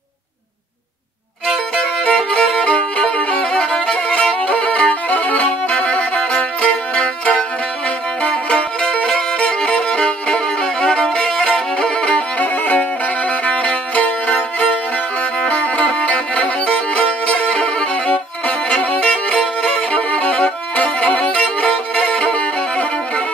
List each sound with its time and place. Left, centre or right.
1.8 s violin: left
3.5 s violin: centre
4.4 s music: left
5.1 s violin: left
8.3 s music: left
11.1 s violin: centre
12.4 s music: left
18.9 s violin: left